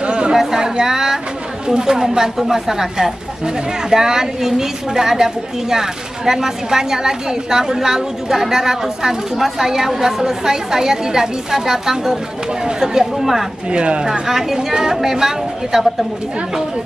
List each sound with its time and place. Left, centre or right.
0.0 s a sound: right
0.6 s a sound: centre
1.7 s a woman's voice: right
13.0 s a woman's voice: centre
13.7 s speech: right
14.2 s a woman's voice: centre